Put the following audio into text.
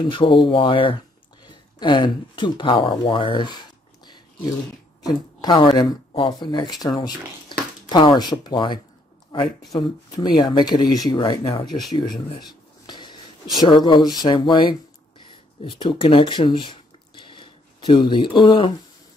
Control wire and two power wires. You can power them off an external power supply. To me, I make it easy right now just using this. Servos, same way. There's two connections to the Uno.